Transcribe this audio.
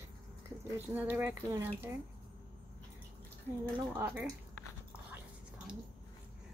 Because there's another raccoon out there playing in the water. Oh, this is fun.